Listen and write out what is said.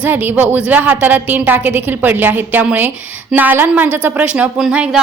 झाली व उजव्या हाताला 3 टाके देखील पडले आहेत. त्यामुळे नायलॉन मांजाचा प्रश्न पुन्हा एकदा.